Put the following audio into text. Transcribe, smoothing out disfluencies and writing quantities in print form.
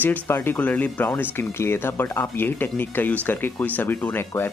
Shades particularly brown skin के लिए था, बट आप यही टेक्निक का यूज करके कोई सभी टोन एक्वायर।